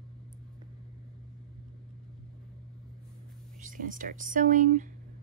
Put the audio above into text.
We're just gonna start sewing.